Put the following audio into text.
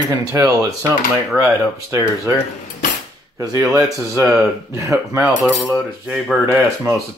You can tell that something ain't right upstairs there, because he lets his mouth overload his Jaybird ass most of the